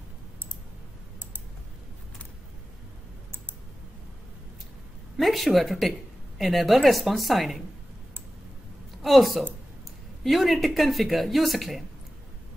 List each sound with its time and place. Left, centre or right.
5.1 s speech: centre
9.0 s speech: centre